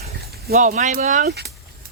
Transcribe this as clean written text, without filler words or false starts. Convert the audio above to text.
เว้าไม่เบิ่ง